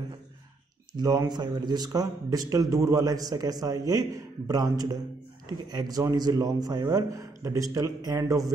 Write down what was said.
Long fibre जिसका distal दूर वाला हिस्सा कैसा है, ये ब्रांच्ड है, ठीक है। Axon is a long fibre, the distal end of